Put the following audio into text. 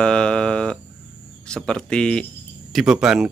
seperti dibebankan.